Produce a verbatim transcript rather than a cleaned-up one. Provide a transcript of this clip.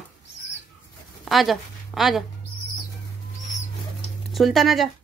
आजा आजा सुल्तान आजा।